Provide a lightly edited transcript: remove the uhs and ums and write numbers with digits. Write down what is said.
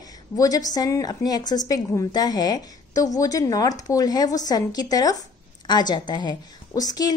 वो जब सन अपने एक्सिस पे घूमता है तो वो जो नॉर्थ पोल है वो सन की तरफ आ जाता है। उसके।